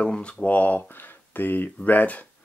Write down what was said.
Films wore the red.